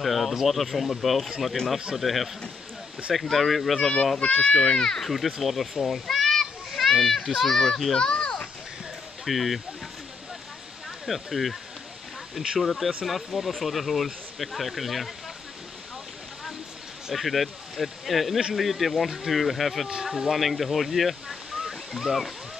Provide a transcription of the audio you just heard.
The water from above is not enough, so they have the secondary reservoir which is going to this waterfall and this river here to ensure that there's enough water for the whole spectacle here. Actually, initially they wanted to have it running the whole year, but